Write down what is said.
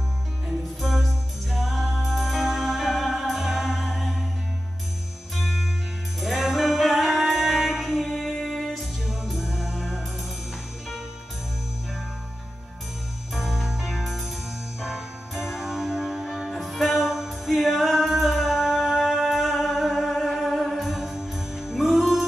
And the first time ever I kissed your mouth, I felt the earth move.